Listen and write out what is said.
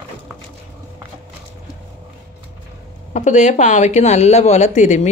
അപ്പോൾ ഇതേ പാവയ്ക്ക് നല്ല പോലെ തിരുമ്മി.